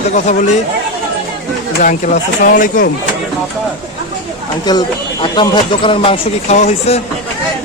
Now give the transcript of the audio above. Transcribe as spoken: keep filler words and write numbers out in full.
কথা বলি যে আঙ্কেল আছে। আসসালামু আলাইকুম আঙ্কেল, আকরাম ভাইয়ের দোকানের মাংস কি খাওয়া হয়েছে?